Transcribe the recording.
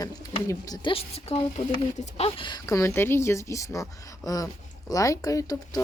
Мені буде теж цікаво подивитись. А коментарі я, звісно, лайкаю, тобто.